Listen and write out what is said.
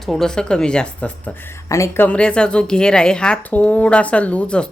थोडंसं कमी जास्त असतं. आणि कमरेचा जो घेर आहे हा थोडासा लूज असतो.